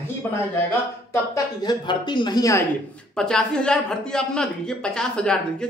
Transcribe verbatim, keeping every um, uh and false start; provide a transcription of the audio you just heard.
नहीं बनाया जाएगा तब तक यह भर्ती नहीं आएगी। पचासी हजार भर्ती आप ना दीजिए, पचास हजार दीजिए।